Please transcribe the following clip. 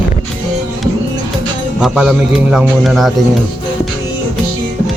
Papalamigin lang muna natin yun.